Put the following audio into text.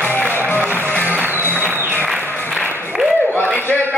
Attention.